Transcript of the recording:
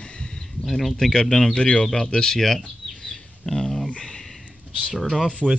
I don't think I've done a video about this yet. Start off with